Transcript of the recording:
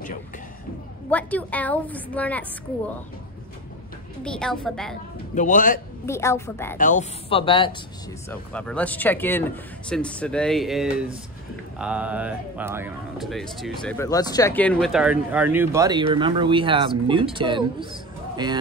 Joke. What do elves learn at school? The alphabet. The what? The alphabet. Alphabet. She's so clever. Let's check in since today is, well, I don't know, today's Tuesday, but let's check in with our new buddy. Remember, we have Newton. And